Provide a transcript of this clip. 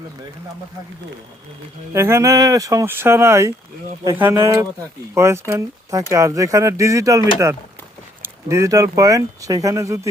এখানে আমরা থাকি তো, এখানে সমস্যা নাই, এখানে পয়েন্টম্যান থাকে। আর যেখানে digital meter, digital point, সেখানে যদি।